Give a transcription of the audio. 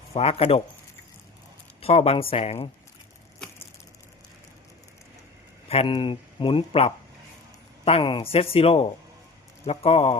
ฝากระดก ท่อบังแสง แผ่นหมุนปรับ ตั้ง set zero แล้วก็